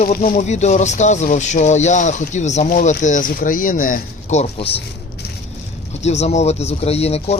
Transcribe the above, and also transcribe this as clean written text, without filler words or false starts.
В одному відео розказував, що я хотів замовити з України корпус. Хотів замовити з України корпус.